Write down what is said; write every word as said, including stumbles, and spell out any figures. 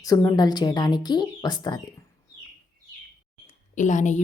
సున్నుండలు చేయడానికి వస్తుంది. ఇలా నెయ్యి.